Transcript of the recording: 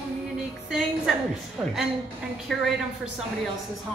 Unique things Nice, nice. and curate them for somebody else's home.